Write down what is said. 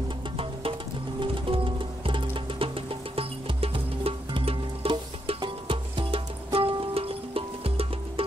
(no speech)